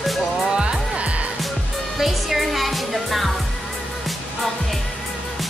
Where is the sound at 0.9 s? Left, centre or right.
Right.